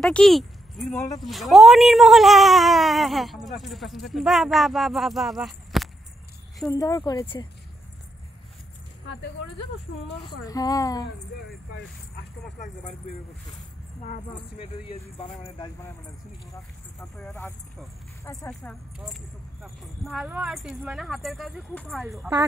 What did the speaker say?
এটা কি? ও নীরমহল, হ্যাঁ হ্যাঁ হ্যাঁ, বাহ বাহ বাহ বাহ বাহ বাহ, সুন্দর করেছে। হাতে করেছে তো সুন্দর করে। হ্যাঁ, 8 মাস লাগছে বাড়ি বের করতে। বাবা, সিমেন্টের ইয়ে বানায়, মানে ডাইস বানায়, মানে তারপরে আর আর্টিস্ট তো। আচ্ছা আচ্ছা, ভালো আর্টিস্ট, মানে হাতের কাজে খুব ভালো।